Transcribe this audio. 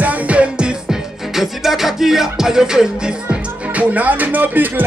And bend this. You see that cocky here, are your friend this? Punani no big.